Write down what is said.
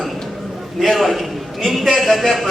ನೇರವಾಗಿ ನಿಮ್ಮದೇ ಕತೆ.